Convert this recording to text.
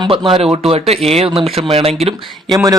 54 വോട്ടുമായിട്ട് ഏത് നിമിഷം വേണമെങ്കിലും യമുന.